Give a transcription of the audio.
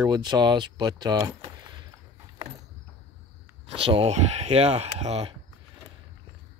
Firewood saws, but so yeah.